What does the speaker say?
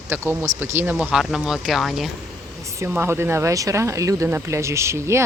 В такому спокійному, гарному океані. 7 година вечора, люди на пляжі ще є.